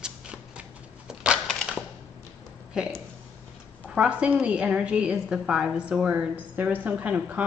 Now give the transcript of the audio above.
Okay. Crossing the energy is the Five of Swords. There was some kind of